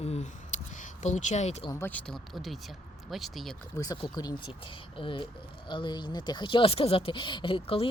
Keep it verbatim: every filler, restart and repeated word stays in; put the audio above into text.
Получають, о, бачите, от, от дивіться, бачите, як високо корінці. Е, але й не те хотіла сказати. Е, Коли